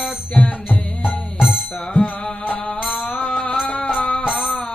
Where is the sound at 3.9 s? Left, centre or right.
Left.